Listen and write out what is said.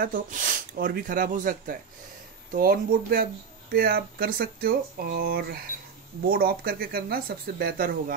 तो और भी ख़राब हो सकता है। तो ऑन बोर्ड पे आप कर सकते हो और बोर्ड ऑफ करके करना सबसे बेहतर होगा।